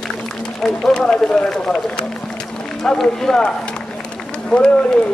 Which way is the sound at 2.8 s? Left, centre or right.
Centre.